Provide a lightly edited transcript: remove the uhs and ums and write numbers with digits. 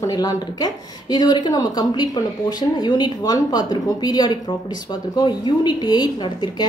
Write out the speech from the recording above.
பண்ணிடலான் இருக்கேன். இது வரைக்கும் நம்ம கம்ப்ளீட் பண்ண போர்ஷன் யூனிட் 1 பார்த்துருக்கோம், பீரியாடிக் ப்ராப்பர்ட்டிஸ் பார்த்துருக்கோம், யூனிட் 8 நடத்திருக்கேன்.